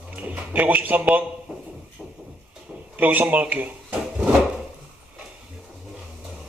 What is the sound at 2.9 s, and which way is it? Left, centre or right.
Speech, right.